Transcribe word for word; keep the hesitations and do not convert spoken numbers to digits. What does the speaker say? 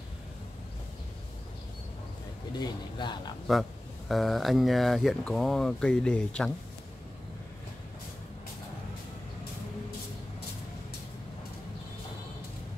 Đấy, cái đề này già lắm. Vâng, à, anh hiện có cây đề trắng.